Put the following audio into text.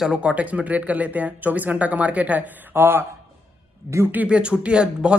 चलो कॉटेक्स में ट्रेड कर लेते हैं, 24 घंटा का मार्केट है और ड्यूटी पे छुट्टी है, बहुत।